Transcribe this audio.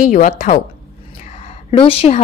Yuav thaum lub sij hawm.